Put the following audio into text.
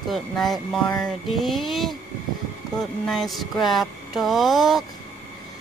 Good night, Marty. Good night, Scrap Dog.